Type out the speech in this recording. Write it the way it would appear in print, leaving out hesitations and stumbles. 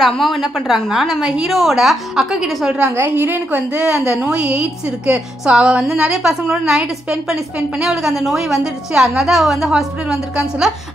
அம்மாவும் என்ன பண்ணுறாங்கன்னா நம்ம ஹீரோவோட அக்கா கிட்ட சொல்கிறாங்க, ஹீரோயினுக்கு வந்து அந்த நோய் எய்ட்ஸ் இருக்குது. ஸோ அவள் வந்து நிறைய பசங்களோட நைட்டு ஸ்பெண்ட் பண்ணி அவளுக்கு அந்த நோய் வந்துடுச்சு, அதனால தான் அவள் வந்து ஹாஸ்பிட்டல் வந்திருக்கான்னு சொல்ல.